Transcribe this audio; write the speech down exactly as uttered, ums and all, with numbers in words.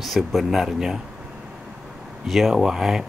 Sebenarnya, ya wahai.